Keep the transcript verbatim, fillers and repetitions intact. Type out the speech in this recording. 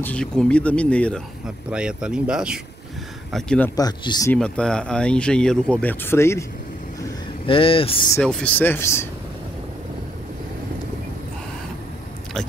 De comida mineira. A praia tá ali embaixo. Aqui na parte de cima tá a Engenheiro Roberto Freire. É self-service. Aqui.